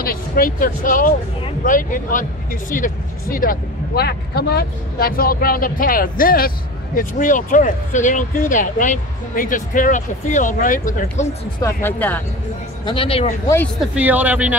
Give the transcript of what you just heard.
They scrape their toe, right? And you see the black come up? That's all ground up tire. This is real turf, so they don't do that, right? They just tear up the field, right, with their cleats and stuff like that. And then they replace the field every now.